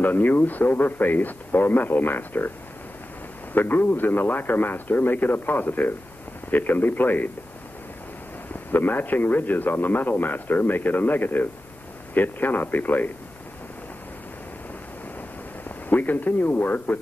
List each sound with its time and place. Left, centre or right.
0.0 s a man's voice: left
3.5 s a man's voice: left
8.7 s a man's voice: left
15.9 s a man's voice: left